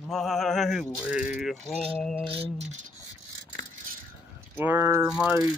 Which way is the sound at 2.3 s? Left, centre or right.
Right.